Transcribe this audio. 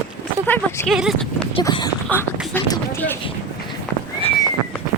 Bu sefer başka yere saklanacak. Aa, kızlar tuvalete.